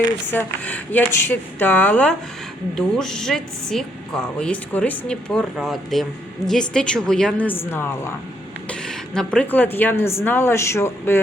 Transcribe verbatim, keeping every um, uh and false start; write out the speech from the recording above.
Все я читала, дуже цікаво. Є корисні поради. Є те, чого я не знала. Наприклад, я не знала, що.